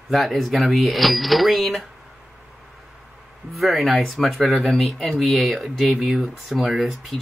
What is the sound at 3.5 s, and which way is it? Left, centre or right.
Speech, centre.